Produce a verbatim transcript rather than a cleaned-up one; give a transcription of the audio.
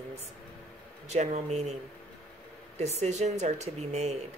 General meaning. Decisions are to be made.